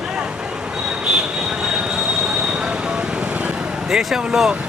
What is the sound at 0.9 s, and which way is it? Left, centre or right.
Train, centre.